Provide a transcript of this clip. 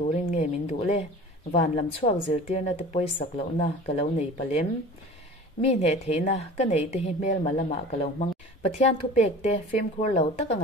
Turin nge min duh le? Van lam chhuak zirtirna te pawisak lohna ka lo nei palh em? Mi hneh theihna ka neih te hi hmelma lamah ka lo hmang. Pathian thupek te fimkhur lo taka.